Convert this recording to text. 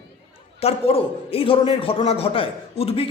তারপরও এই ধরনের ঘটনা ঘটায় উদ্বিগ্ন।